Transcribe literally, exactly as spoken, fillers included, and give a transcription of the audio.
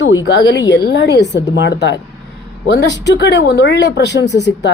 ಈಗಾಗಲೇ ಎಲ್ಲೆಡೆ ಸದ್ದು ಮಾಡ್ತಾ ಇದೆ. ಒಂದಷ್ಟು ಕಡೆ ಒಂದೊಳ್ಳೆ ಪ್ರಶಂಸೆ ಸಿಗ್ತಾ.